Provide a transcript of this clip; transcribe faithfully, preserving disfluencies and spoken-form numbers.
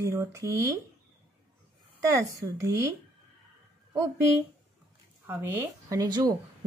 ઝીરોથી દસ સુધી ઊભી. હવે અને જુઓ.